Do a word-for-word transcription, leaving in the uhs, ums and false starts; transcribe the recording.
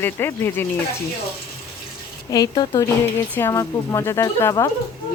তেলেতে ভেজে নিয়েছি। এই তো তৈরি হয়ে গেছে আমার খুব মজাদার কাবাব।